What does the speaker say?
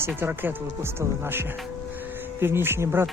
10 ракет випустили наші північні брати.